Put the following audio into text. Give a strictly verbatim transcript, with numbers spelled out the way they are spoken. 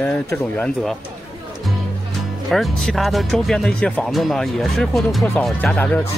这种原则。而其他的周边的一些房子呢，也是或多或少夹杂着。